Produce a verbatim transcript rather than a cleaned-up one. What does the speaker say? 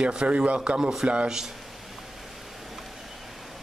They are very well camouflaged.